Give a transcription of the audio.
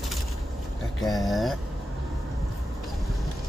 Kakak.